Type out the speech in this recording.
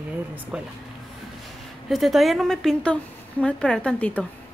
De la escuela. Todavía no me pinto. Voy a esperar tantito.